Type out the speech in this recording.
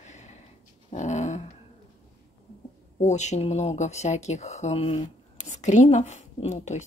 Очень много всяких скринов, ну, то есть.